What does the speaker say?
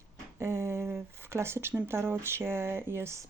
W klasycznym tarocie jest